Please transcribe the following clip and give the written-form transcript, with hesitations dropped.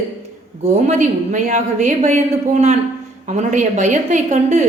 கோமதி உண்மையாகவே பயந்து போனான். அவனுடைய பயத்தை கண்டு